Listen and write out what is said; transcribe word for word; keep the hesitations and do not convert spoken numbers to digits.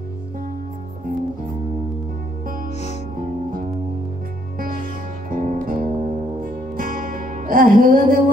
I heard there